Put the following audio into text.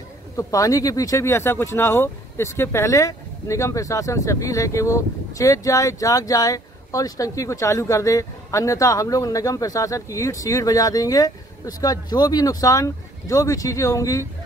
तो पानी के पीछे भी ऐसा कुछ ना हो, इसके पहले निगम प्रशासन से अपील है कि वो चेत जाए, जाग जाए और इस टंकी को चालू कर दे, अन्यथा हम लोग निगम प्रशासन की ईंट से ईंट बजा देंगे। उसका जो भी नुकसान, जो भी चीज़ें होंगी।